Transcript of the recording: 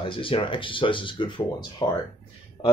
You know, exercise is good for one's heart.